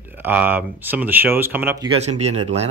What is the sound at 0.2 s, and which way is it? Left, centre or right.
Speech, centre.